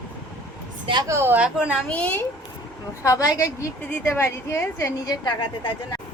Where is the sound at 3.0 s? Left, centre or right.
Left.